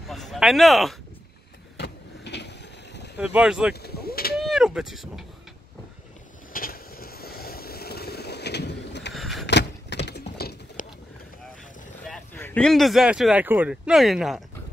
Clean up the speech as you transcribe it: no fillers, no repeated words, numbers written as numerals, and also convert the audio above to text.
I know. The bars look a little bit too small. You're going to disaster that quarter. No, you're not.